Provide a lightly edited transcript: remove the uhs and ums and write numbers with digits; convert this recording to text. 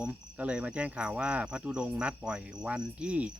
ก็เลยมาแจ้งข่าวว่าพระธุดงค์นัดปล่อยวันที่